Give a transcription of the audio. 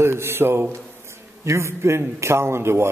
Liz, so you've been calendar-wise.